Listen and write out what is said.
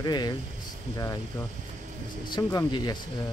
이제 이거 승강기.